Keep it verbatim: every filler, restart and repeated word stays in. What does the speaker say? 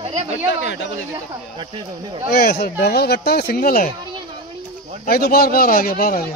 ए sir double गट्टा single है। आई तो बाहर बाहर आ गया, बाहर आ गया।